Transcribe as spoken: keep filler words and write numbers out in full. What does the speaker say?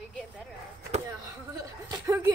You're getting better at it. Yeah. Okay.